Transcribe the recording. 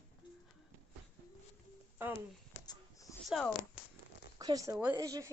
So, Crystal, what is your